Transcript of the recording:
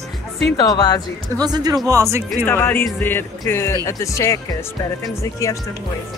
Sinta o básico. Eu vou sentir o básico. Eu estava a dizer que a Tacheca, espera, temos aqui esta coisa.